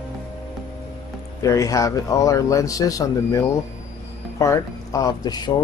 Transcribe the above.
There you have it, all our lenses on the middle part of the shoulder.